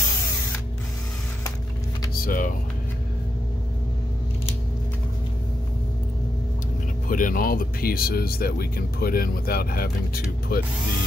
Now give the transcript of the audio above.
So I'm going to put in all the pieces that we can put in without having to put the